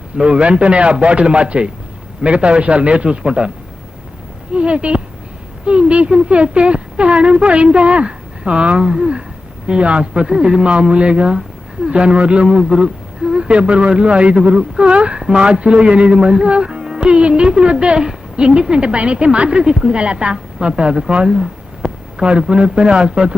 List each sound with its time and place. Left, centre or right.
0.2 s a woman's voice: right
4.5 s a woman's voice: right